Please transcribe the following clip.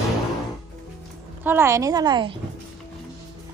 เท่าไหร่ อันนี้เท่าไหร่